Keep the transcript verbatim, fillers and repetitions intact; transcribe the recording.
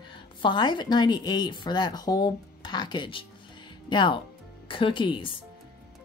five ninety-eight for that whole package. Now, cookies.